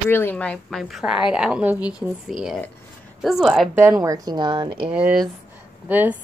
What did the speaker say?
Really my pride. I don't know if you can see it. This is what I've been working on, is this.